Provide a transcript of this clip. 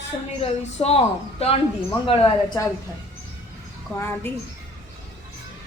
શનિ, રવિ, સોમ, 3 દી, મંગળવારે ચાલુ થાય. ઘણા દી.